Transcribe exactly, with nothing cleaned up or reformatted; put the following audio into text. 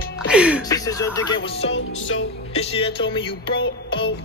She says your dick was so, so, and she had told me you broke, oh.